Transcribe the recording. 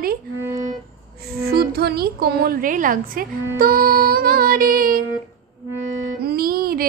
শুদ্ধ নি কোমল রে লাগছে, তোমারি নি রে।